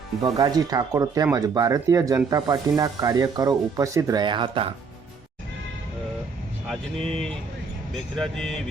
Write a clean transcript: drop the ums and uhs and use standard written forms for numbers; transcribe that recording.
ભગાજી ઠાકોર તેમજ ભારતીય જનતા પાર્ટીના કાર્યકરો ઉપસ્થિત રહ્યા હતા. આજની બેચરાજી.